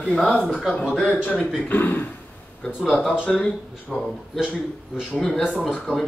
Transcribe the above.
מאז מחקר בודד, cherry picking. כנסו לאתר שלי, יש לי רשומים 10 מחקרים.